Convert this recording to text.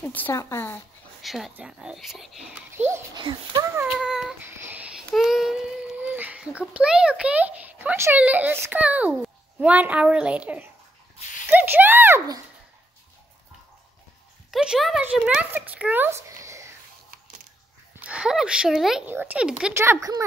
It's not, Charlotte's on the other side. See? Have fun. And go play, okay? Come on, Charlotte, let's go. 1 hour later. Good job! Good job at gymnastics, girls. Hello, Charlotte. You did a good job. Come on.